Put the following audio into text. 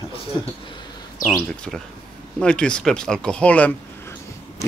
On wie, które. No i tu jest sklep z alkoholem.